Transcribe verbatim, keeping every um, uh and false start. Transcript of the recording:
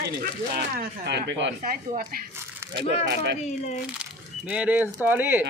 นี่นี่ผ่านผ่านไปก่อน สายตรวจ สายตรวจผ่านไป ดีเลย เมเดสตอรี่